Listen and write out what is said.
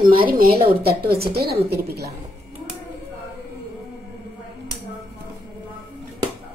இது மாதிரி மேலே ஒரு தட்டு வச்சுட்டு நம்ம திருப்பிக்கலாம்.